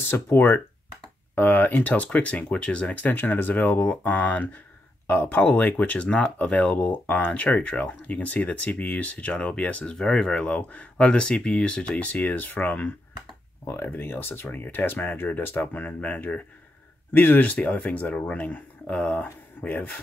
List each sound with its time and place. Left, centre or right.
0.1 s speech: left
9.9 s speech: centre; by 19.9 s left